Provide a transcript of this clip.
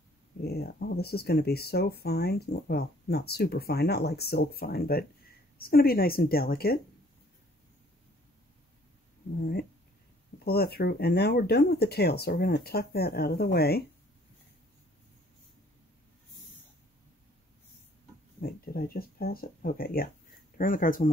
Yeah, oh, this is going to be so fine. Well, not super fine, not like silk fine, but it's going to be nice and delicate. All right, pull that through, and now we're done with the tail, so we're going to tuck that out of the way. Wait, did I just pass it? Okay, yeah. Turn the cards one more.